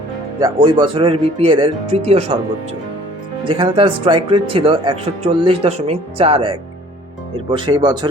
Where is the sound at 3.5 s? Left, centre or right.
Centre.